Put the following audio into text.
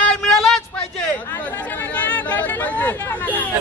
मिळालाच पाहिजे.